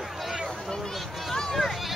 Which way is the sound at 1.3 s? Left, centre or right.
Centre.